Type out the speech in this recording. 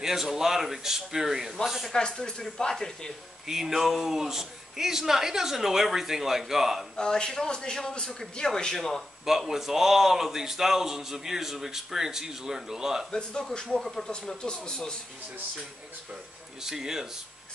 He has a lot of experience. Matote, ką jis turi, jis turi patirtį. He knows, he doesn't know everything like God, Šėtonas nežino visko, kaip Dievas žino. But with all of these thousands of years of experience, he's learned a lot. Bet jis daug ko išmoko per tuos metus visus. He's a sin expert. Yes, he is.